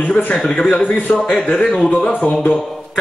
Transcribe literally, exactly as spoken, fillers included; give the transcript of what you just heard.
Per cento di capitale fisso è detenuto dal fondo.